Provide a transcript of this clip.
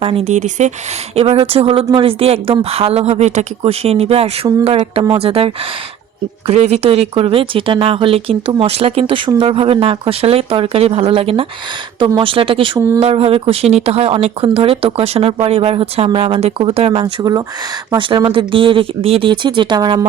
পানি দিয়ে দিছে। এবার হচ্ছে হলুদ মরিচ দিয়ে একদম ভালোভাবে এটাকে কষিয়ে নিবে আর সুন্দর একটা মজাদার গ্রেভি তৈরি করবে, যেটা না হলে কিন্তু মশলা কিন্তু সুন্দরভাবে না কষালে তরকারি ভালো লাগে না। তো মশলাটাকে সুন্দরভাবে কষিয়ে নিতে হয় অনেকক্ষণ ধরে। তো কষানোর পর এবার হচ্ছে আমরা আমাদের কবুতরের মাংসগুলো মশলার মধ্যে দিয়ে দিয়েছি, যেটা আমার আম্মু।